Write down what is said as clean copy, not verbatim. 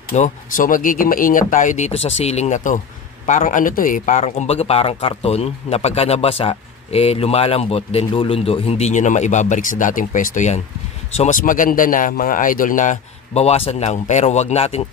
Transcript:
No? So magiging maingat tayo dito sa ceiling na to. Parang ano to eh, parang kumbaga parang karton na pagka nabasa, eh lumalambot, then lulundo, hindi nyo na maibabalik sa dating pwesto yan. So mas maganda na mga idol na bawasan lang, pero wag natin